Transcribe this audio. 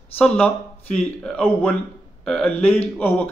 صلى في أول الليل وهو.